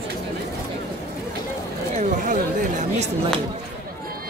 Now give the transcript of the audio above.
I ain't gonna holler today now. I missed them last.